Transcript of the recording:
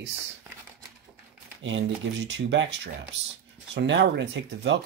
And it gives you two back straps. So now we're going to take the Velcro.